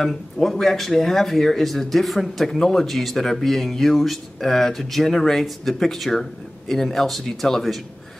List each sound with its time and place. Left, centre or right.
0.0 s speech: centre